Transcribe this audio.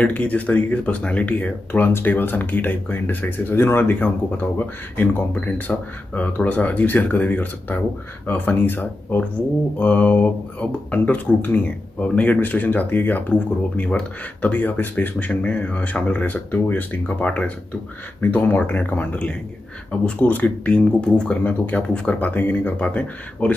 की जिस तरीके से पर्सनालिटी है, थोड़ा अनस्टेबल सनकी टाइप का, इनडिसाइसिव है, जिन्होंने देखा उनको पता होगा, इनकॉम्पिटेंट सा, थोड़ा सा अजीब सी हरकतें भी कर सकता है वो, फनी सा। और वो अब अंडर स्क्रूटनी है और नई एडमिनिस्ट्रेशन चाहती है कि आप प्रूव करो अपनी वर्थ, तभी आप इस स्पेस मिशन में शामिल रह सकते हो या इस टीम का पार्ट रह सकते हो, नहीं तो हम ऑल्टरनेट कमांडर ले आएंगे। अब उसको उसकी टीम को प्रूव करना है, तो क्या प्रूव कर पाते हैं कि नहीं कर पाते हैं। और